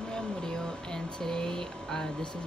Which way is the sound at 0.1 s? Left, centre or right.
Left.